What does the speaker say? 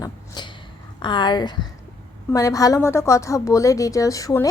আর মানে ভালো মতো কথা বলে ডিটেলস শুনে।